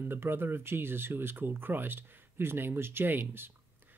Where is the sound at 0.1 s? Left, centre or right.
Right.